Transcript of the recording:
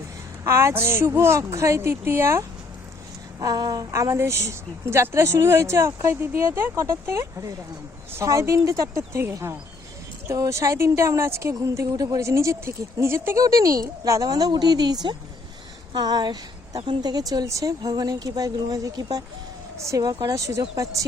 আজ শুভ অক্ষয় তৃতীয়া। আমাদের যাত্রা শুরু হয়েছে অক্ষয় তৃতীয়াতে কটার থেকে? 3:30 4টার থেকে। তো 3:30 আমরা আজকে ঘুম থেকে উঠে পড়েছি। নিজের থেকে উঠিনি, রাধা মাধব উঠিয়ে দিয়েছে। আর তখন থেকে চলছে, ভগবানের কৃপায়, গুরুমাঝের কৃপায় সেবা করার সুযোগ পাচ্ছি।